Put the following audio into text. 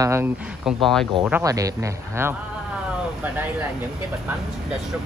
Con voi gỗ rất là đẹp nè, thấy không? Và đây là những cái bịch bánh The.